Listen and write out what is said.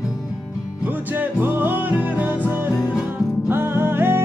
मुझे भोर नजर ना आए।